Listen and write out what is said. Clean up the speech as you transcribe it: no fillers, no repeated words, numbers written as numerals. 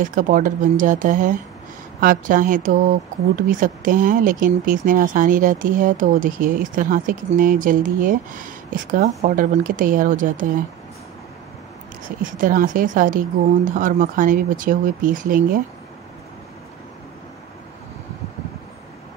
इसका पाउडर बन जाता है। आप चाहें तो कूट भी सकते हैं, लेकिन पीसने में आसानी रहती है। तो देखिए इस तरह से कितने जल्दी ये इसका पाउडर बन के तैयार हो जाता है। इसी तरह से सारी गोंद और मखाने भी बचे हुए पीस लेंगे।